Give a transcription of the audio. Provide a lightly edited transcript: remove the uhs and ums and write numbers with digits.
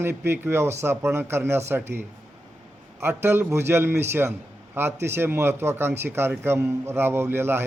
आणि पीक व्यवस्थापन करण्यासाठी अटल भूजल मिशन हा अतिशय महत्त्वाकांक्षी कार्यक्रम राबवलेला आहे.